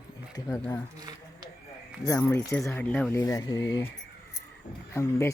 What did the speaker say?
इथे बघा, जांभळीचे झाड लावलेलं आहे. आंब्या.